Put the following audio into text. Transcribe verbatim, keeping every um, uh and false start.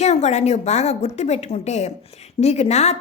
కూడా నీవు బాగా గుర్తుపెట్టుకుంటే నీకు నా.